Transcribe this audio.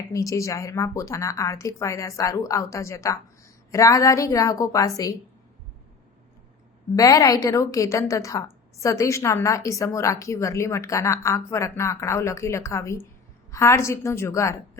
નીચે જાહેરમાં પોતાના આર્થિક ફાયદા સારું આવતા જતા રાહદારી ગ્રાહકો પાસે બે રાઇટરો કેતન તથા સતીશ નામના ઈસમો રાખી વરલી મટકાના આંક ફરકના આંકડાઓ લખી લખાવી હાર જીતનો જુગાર.